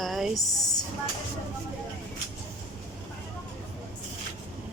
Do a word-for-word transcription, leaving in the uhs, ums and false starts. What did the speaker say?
Guys.